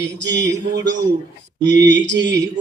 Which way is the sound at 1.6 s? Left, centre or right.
Right.